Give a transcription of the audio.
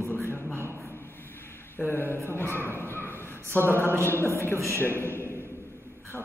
Lxir meɛruf. فهو صدقة. Ṣṣadaqa mačči ma tefkiḍ ccak. Xaṭi.